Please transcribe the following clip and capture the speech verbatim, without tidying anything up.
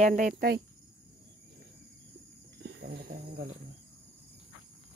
Yan dito. Ano ba tayong gali na?